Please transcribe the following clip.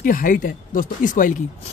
की हाइट है दोस्तों इस कॉइल की।